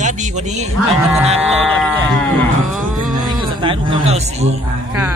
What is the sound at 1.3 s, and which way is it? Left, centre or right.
Speech, centre.